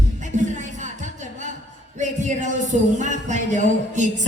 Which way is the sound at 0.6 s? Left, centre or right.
Right.